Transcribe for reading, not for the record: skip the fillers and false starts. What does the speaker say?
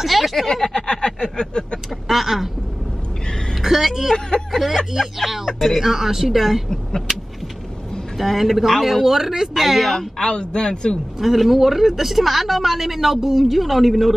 Extra. Uh-uh. Cut it out. Uh-uh, she done. Done. Let me go ahead and water this down. Yeah, I was done too. I said, let me water this down. She said, I know my limit. No, boom. You don't even know the